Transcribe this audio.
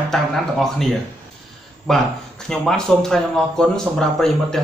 តាមដានទាំងអស់គ្នា។ បាទខ្ញុំបាទសូមថ្លែងអំណរគុណសម្រាប់ប្រិយមិត្តទាំង